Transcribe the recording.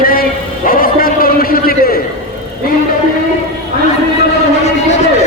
অবস্থান কর্মসূচিতে। আইন শৃঙ্খলা বাহিনীর সাথে।